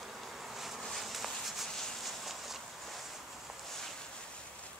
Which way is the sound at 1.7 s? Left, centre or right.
Centre.